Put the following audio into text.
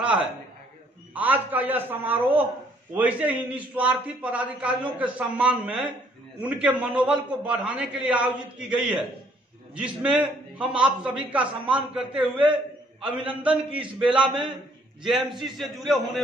है। आज का यह समारोह वैसे ही निस्वार्थी पदाधिकारियों के सम्मान में उनके मनोबल को बढ़ाने के लिए आयोजित की गई है, जिसमें हम आप सभी का सम्मान करते हुए अभिनंदन की इस बेला में जेएमसी से जुड़े होने।